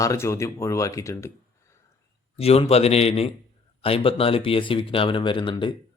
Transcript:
6 ചോദ്യം ഒഴിവാക്കിയിട്ടുണ്ട്. June 17-ന് 54 PSC വിജ്ഞാപനം വരുന്നുണ്ട്.